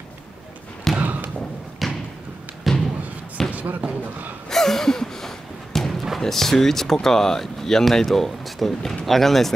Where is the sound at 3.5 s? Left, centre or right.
Right.